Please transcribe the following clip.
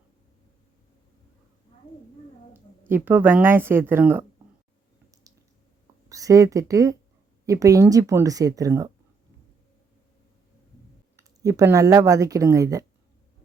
இப்போ வெங்காயம் சேர்த்துருங்க. சேர்த்துட்டு இப்போ இஞ்சி பூண்டு சேர்த்துருங்க. இப்போ நல்லா வதக்கிடுங்க இதை.